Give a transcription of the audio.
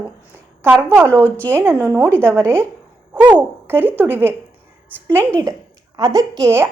ಕರ್ವಾಲೊ ಜೇನನ್ನು ನೋಡಿದವರೇ? ಹೋ ಕರಿತುಡಿವೆ. ಸ್ಪ್ಲೆಂಡಿಡ್. ಅದಕ್ಕೆ.